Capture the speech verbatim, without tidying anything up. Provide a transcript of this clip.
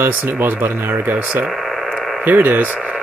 Worse than it was about an hour ago. So here it is.